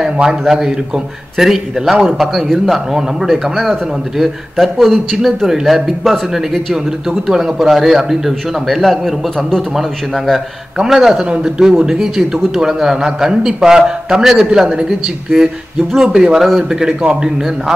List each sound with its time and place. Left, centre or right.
0.0 s a man's voice: centre
10.8 s a man's voice: centre